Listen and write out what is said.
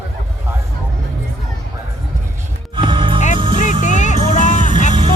Everyday ওরা এত।